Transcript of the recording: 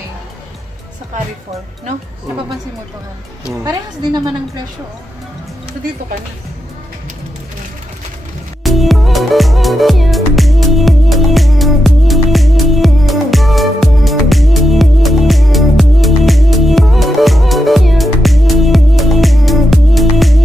Sa Carrefour, no? Napapansin mo to, ha? Parehas din naman ang presyo, oh. So, dito ka na.